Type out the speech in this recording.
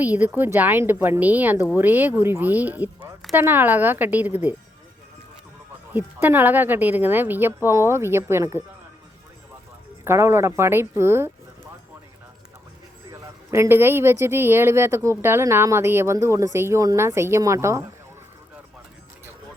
இதுக்கும் ஜாயிண்ட் பண்ணி அந்த ஒரே குருவி இத்தனை அழகாக கட்டியிருக்குது. இத்தனை அழகாக கட்டியிருக்குது. வியப்போ வியப்பு எனக்கு. கடவுளோட படைப்பு. ரெண்டு கை வச்சுட்டு 7 பேர்த்த கூப்பிட்டாலும் நாம் அதைய வந்து ஒன்று செய்யணுன்னா செய்ய மாட்டோம்.